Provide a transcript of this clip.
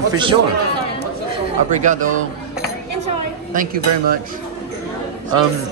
For sure. Obrigado. Enjoy. Thank you very much.